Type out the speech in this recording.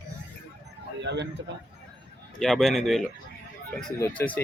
58,000 friends, ఇది వచ్చేసి.